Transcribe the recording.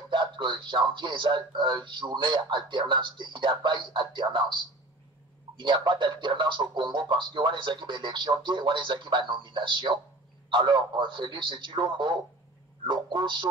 24 janvier eza journée ya alternance te. Il n'y a pas eu alternance, il n'y a pas d'alternance au Congo, parce que wana ezalaki baélection te, wana ezalaki banomination. Alors Félix Tshilombo lokoso.